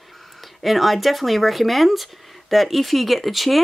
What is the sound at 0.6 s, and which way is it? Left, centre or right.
Speech, centre.